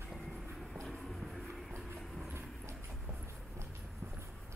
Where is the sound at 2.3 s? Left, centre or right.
Right.